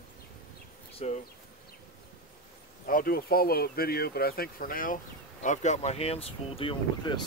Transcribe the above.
So I'll do a follow-up video, but I think for now I've got my hands full dealing with this.